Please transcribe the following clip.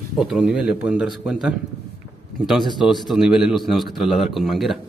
Otro nivel, ya pueden darse cuenta. Entonces todos estos niveles los tenemos que trasladar con manguera.